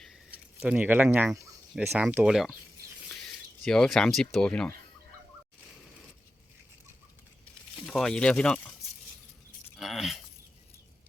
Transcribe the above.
ตัวนี้กำลังยางได้สามตัวแล้ว เสียว30ตัวพี่น้อง พออีกแล้วพี่น้อง